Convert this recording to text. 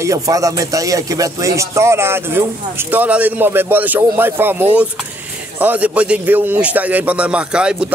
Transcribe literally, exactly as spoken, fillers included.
Aí o fardamento aí, aqui Beto estourado, viu? Estourado aí no momento. Bora deixar o mais famoso. Ó, depois tem que ver um Instagram aí pra nós marcar e botar.